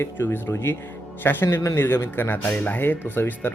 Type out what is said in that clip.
1/24 रोजी शासन निर्णय निर्गमित करण्यात आलेला आहे. तो सविस्तर.